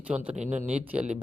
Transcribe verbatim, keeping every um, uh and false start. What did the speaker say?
ನೀತಿವಂತನು ಇನ್ನೂ ನೀತಿಯಲ್ಲಿ.